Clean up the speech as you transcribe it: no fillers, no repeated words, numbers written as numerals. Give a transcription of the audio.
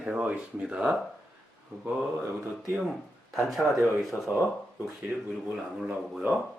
되어 있습니다. 그리고 여기도 띄움 단차가 되어 있어서 욕실 물이 안 올라오고요.